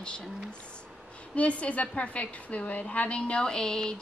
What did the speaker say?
This is a perfect fluid, having no age.